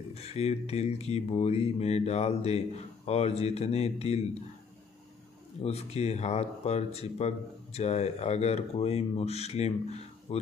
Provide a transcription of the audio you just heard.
फिर तिल की बोरी में डाल दे और जितने तिल उसके हाथ पर चिपक जाए। अगर कोई मुस्लिम।